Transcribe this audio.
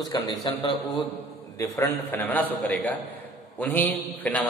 उस कंडीशन पर वो different phenomena show करेगा। उन्हीं फेनोमेना।